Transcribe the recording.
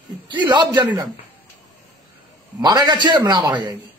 কি লাভ জানি না আমি। মারা গেছে না মারা যায়নি।